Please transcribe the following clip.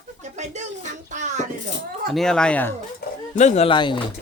จะไปดึงหนังตาเลยเหรอ อันนี้อะไรอ่ะ นึ่งอะไรนี่